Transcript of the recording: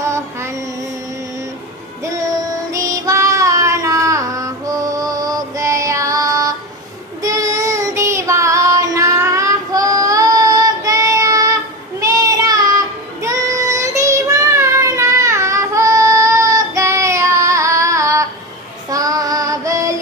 मोहन दिल दीवाना हो गया, दिल दीवाना हो गया, मेरा दिल दीवाना हो गया। सांवली।